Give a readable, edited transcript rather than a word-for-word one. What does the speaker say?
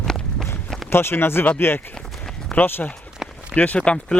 To się nazywa bieg. Proszę, jeszcze tam w tle.